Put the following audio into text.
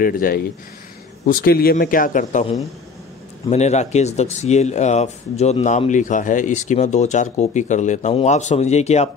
जाएगी। उसके लिए मैं क्या करता हूँ, मैंने राकेश दक्ष ये जो नाम लिखा है इसकी मैं 2-4 कॉपी कर लेता हूँ। आप समझिए कि आप